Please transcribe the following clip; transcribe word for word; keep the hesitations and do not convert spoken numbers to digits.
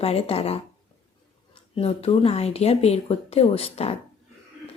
পারে তারা। নতুন আইডিয়া বের করতে ওস্তাদ।